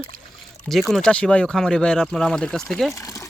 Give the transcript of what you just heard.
যে কোনো চাষি ভাই ও খামারি ভাইয়েরা আপনারা আমাদের কাছ থেকে।